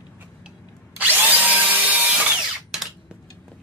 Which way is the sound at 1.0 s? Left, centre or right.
Right.